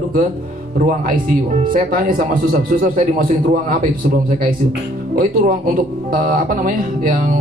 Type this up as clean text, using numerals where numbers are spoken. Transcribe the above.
Ke ruang ICU. Saya tanya sama suster, suster saya dimasukin ke ruang apa itu sebelum saya ke ICU? Oh, itu ruang untuk apa namanya, yang